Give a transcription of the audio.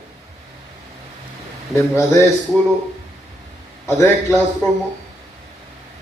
ನಿಮ್ಗೆ ಅದೇ ಸ್ಕೂಲು, ಅದೇ ಕ್ಲಾಸ್ ರೂಮು.